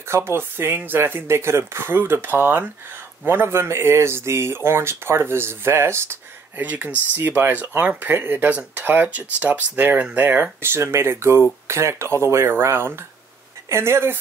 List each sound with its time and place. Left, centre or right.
0.1 s speech: right
6.6 s speech: right